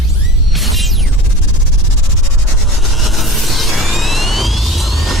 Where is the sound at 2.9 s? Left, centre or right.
Centre.